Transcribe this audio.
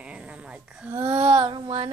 And I'm like, oh, I don't want.